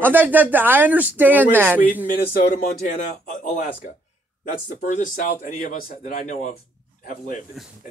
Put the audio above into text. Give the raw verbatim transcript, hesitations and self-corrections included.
Oh, that, that, I understand that. Norway, Sweden, Minnesota, Montana, Alaska. That's the furthest south any of us that I know of have lived. And